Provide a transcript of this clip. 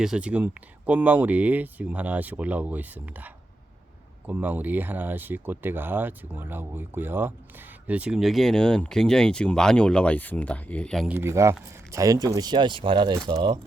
그래서 지금 꽃망울이 지금 하나씩 올라오고 있습니다. 꽃망울이 하나씩 꽃대가 지금 올라오고 있고요. 그래서 지금 여기에는 굉장히 지금 많이 올라와 있습니다. 양귀비가 자연적으로 씨앗이 발아돼서.